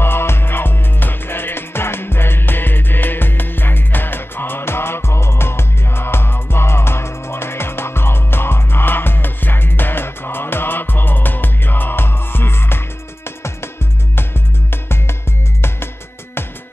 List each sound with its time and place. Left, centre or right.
0.0 s music: left
14.1 s music: left